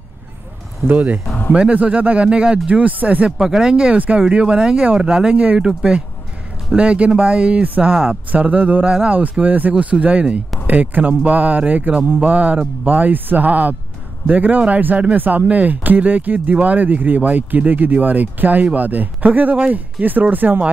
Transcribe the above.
दो दे। मैंने सोचा था गन्ने का जूस ऐसे पकड़ेंगे, उसका वीडियो बनाएंगे और डालेंगे यूट्यूब पे, लेकिन भाई साहब सर दर्द हो रहा है ना, उसकी वजह से कुछ सूझा ही नहीं। एक नंबर, एक नंबर भाई साहब। देख रहे हो राइट साइड में सामने किले की दीवारें दिख रही है भाई, किले की दीवारें, क्या ही बात है। ओके तो भाई इस रोड से हम आए।